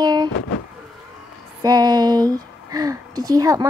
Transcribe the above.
Say. Did you help